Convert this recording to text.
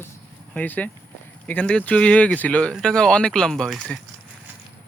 হয়েছে, এখান থেকে চুরি হয়ে গেছিলো, এটা অনেক লম্বা হয়েছে।